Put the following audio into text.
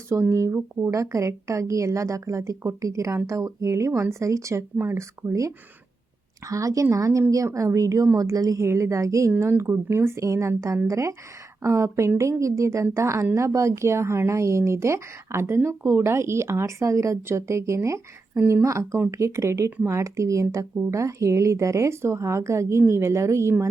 So ನೀವು ಕೂಡ ಕರೆಕ್ಟಾಗಿ ಎಲ್ಲ ದಾಖಲಾತಿ ಕೊಟ್ಟಿದ್ದೀರಾ ಅಂತ ಹೇಳಿ ಒಂದ್ಸರಿ ಚೆಕ್ ಮಾಡಿಸ್ಕೊಳ್ಳಿ. ಹಾಗೆ ನಾನು ನಿಮಗೆ ವಿಡಿಯೋ ಮೊದಲಲ್ಲಿ ಹೇಳಿದಾಗೆ ಇನ್ನೊಂದು ಗುಡ್ ನ್ಯೂಸ್ ಏನಂತಂದರೆ, ಪೆಂಡಿಂಗ್ ಇದ್ದಿದ್ದಂಥ ಅನ್ನಭಾಗ್ಯ ಹಣ ಏನಿದೆ ಅದನ್ನು ಕೂಡ ಈ 6,000 ಜೊತೆಗೇ ನಿಮ್ಮ ಅಕೌಂಟ್ಗೆ ಕ್ರೆಡಿಟ್ ಮಾಡ್ತೀವಿ ಅಂತ ಕೂಡ ಹೇಳಿದ್ದಾರೆ. ಸೊ ಹಾಗಾಗಿ ನೀವೆಲ್ಲರೂ ಈ ಮಂತ್.